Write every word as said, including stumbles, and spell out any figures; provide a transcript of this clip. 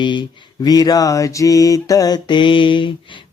विराजित ते.